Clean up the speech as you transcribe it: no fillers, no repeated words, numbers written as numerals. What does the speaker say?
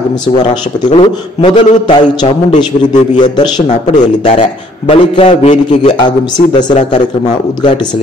ಆಗಮಿಸುವ ರಾಷ್ಟ್ರಪತಿಗಳು ಮೊದಲು ತಾಯಿ ಚಾಮುಂಡೇಶ್ವರಿ ದೇವಿಯ ದರ್ಶನ ಪಡೆಯಲಿದ್ದಾರೆ. ಬಳಿಕ ವೇದಿಕೆಗೆ ಆಗಮಿಸಿ ದಸರಾ ಕಾರ್ಯಕ್ರಮ ಉದ್ಘಾಟಿಸಲಿದ್ದಾರೆ.